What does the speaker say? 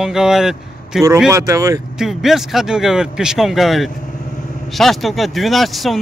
Он говорит, ты в Бердск ходил, говорит, пешком, говорит. Сейчас только 12 часов.